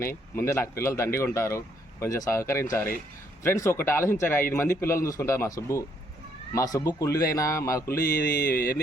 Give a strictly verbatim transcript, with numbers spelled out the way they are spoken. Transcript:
ముందే నాకు పిల్లలు దండిగా ఉంటారు, కొంచెం సహకరించాలి ఫ్రెండ్స్. ఒకటి ఆలోచించారు, ఐదు మంది పిల్లలు చూసుకుంటారు మా సుబ్బు. మా సుబ్బు కుళ్ళిదైనా మా కుళ్ళి ఇది.